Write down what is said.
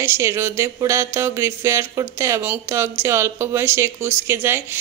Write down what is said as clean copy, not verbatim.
সে রোদে পোড়া ত্বক রিপেয়ার করতে এবং ত্বক যে অল্প বয়সে কুঁচকে যায়।